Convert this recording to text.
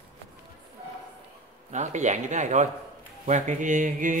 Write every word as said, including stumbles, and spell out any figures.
Đó, cái dạng như thế này thôi. Qua cái, cái, cái.